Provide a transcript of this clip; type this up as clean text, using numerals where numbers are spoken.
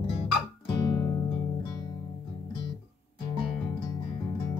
(no speech)